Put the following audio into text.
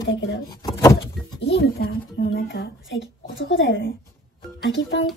だけど、家にさ、もうなんか最近男だよね。秋パン。